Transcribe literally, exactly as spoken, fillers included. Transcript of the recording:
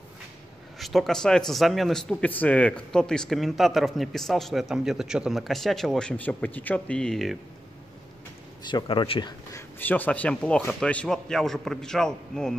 Что касается замены ступицы, кто-то из комментаторов мне писал, что я там где-то что-то накосячил, в общем, все потечет и все, короче, все совсем плохо. То есть вот я уже пробежал, ну,